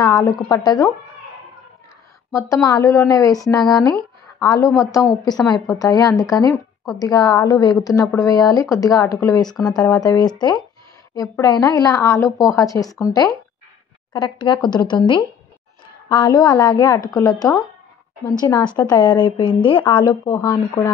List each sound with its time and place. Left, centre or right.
0.0 s speech: centre
2.3 s a woman's voice: centre
14.1 s speech: centre
17.1 s a woman's voice: centre
17.4 s a woman's voice: centre